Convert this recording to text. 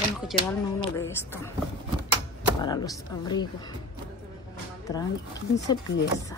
Tengo que llevarme uno de estos para los abrigos. Traen 15 piezas.